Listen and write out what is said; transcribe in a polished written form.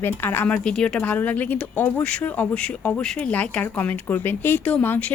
আর আমার ভিডিওটা ভালো লাগলে কিন্তু অবশ্যই অবশ্যই অবশ্যই লাইক আর কমেন্ট করবেন। এই তো মাংসের।